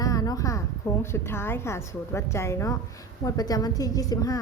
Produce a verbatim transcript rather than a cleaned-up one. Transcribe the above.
เนาะค่ะ โค้งสุดท้ายค่ะ สูตรวัดใจเนาะงวดประจำวันที่ ยี่สิบห้า